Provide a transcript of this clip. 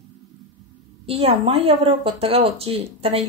ఈ అమ్మాయి ఎవరో కొత్తగా వచ్చి తన